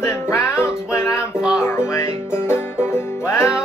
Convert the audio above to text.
And rounds when I'm far away. Well,